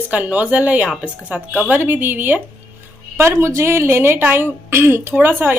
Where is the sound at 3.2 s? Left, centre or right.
Right.